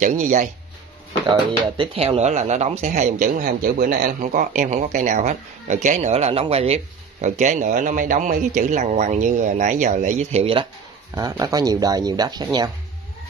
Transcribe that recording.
Chữ như vậy. Rồi tiếp theo nữa là nó đóng sẽ hai dòng chữ, mà hai dòng chữ bữa nay em không có cây nào hết. Rồi kế nữa là nó đóng quay rip, rồi kế nữa nó mới đóng mấy cái chữ lằng ngoằng như nãy giờ để giới thiệu vậy đó. Đó, nó có nhiều đời nhiều đáp khác nhau.